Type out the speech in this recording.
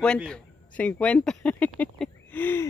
50. 50.